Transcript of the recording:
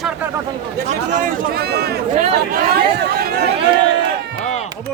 সরকার গঠন করবে।